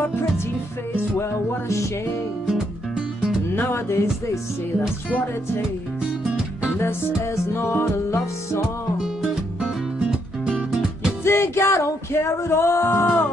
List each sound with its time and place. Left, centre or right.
3.5 s music: left
7.5 s speech: left
9.0 s music: centre
11.2 s music: left
12.1 s speech: left